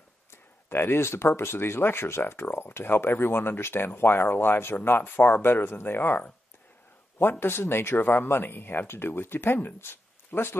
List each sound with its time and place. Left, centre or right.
0.3 s speech: left
7.2 s speech: left